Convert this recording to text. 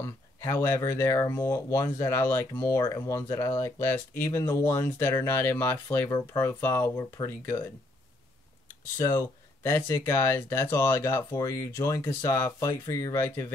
However, there are more ones that I liked more and ones that I liked less. Even the ones that are not in my flavor profile were pretty good. So that's it, guys. That's all I got for you. Join CASAA. Fight for your right to